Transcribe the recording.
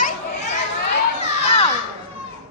No.